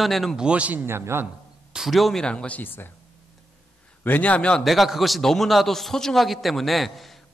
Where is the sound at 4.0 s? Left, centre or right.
Left.